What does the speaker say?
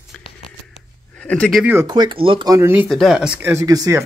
And to give you a quick look underneath the desk, as you can see, I've